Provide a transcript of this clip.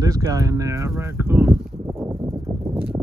This guy in there, a raccoon.